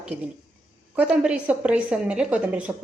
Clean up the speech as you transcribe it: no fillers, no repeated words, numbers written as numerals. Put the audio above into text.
ಹಾಕಿದ್ದೀನಿ. ಕೊತ್ತಂಬರಿ ಸೊಪ್ಪು ರೈಸ್ ಅಂದಮೇಲೆ ಕೊತ್ತಂಬರಿ ಸೊಪ್ಪು.